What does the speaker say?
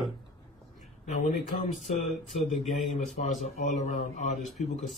Now, when it comes to the game, as far as an all-around artist, people could.